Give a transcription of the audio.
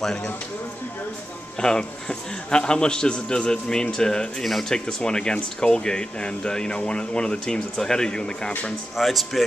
Flanagan. How much does it mean to take this one against Colgate and one of the teams that's ahead of you in the conference? It's big.